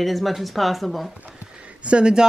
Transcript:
As much as possible. So the dog.